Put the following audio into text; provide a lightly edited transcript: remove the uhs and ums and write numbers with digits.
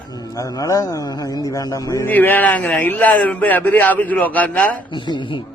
அதனால ஹிந்தி வேண்டாம். ஹிந்தி வேணாங்கிறேன். இல்லாத போய் பெரிய ஆபீஸ்ல உட்காந்தா.